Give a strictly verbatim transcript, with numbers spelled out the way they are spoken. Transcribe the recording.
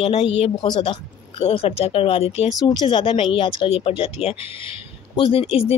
है ना, ये बहुत ज़्यादा ख़र्चा करवा देती हैं, सूट से ज़्यादा महंगी आजकल ये पड़ जाती है। उस दिन इस दिन।